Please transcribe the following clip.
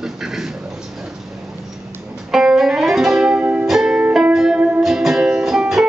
So that was kind of.